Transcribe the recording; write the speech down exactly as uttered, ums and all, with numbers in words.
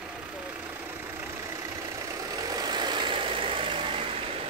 (no speech)